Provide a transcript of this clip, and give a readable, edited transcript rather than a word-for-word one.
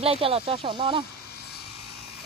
Nplej coj los tso saum no na.